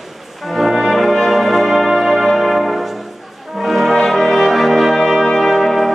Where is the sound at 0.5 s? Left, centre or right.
Centre.